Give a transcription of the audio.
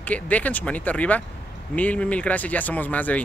Que dejen su manita arriba. Mil, mil, mil gracias. Ya somos más de